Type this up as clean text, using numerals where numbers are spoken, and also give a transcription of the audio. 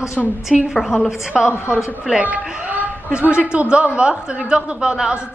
Was om 11:20 hadden ze plek. Dus moest ik tot dan wachten. Dus ik dacht nog wel, nou als het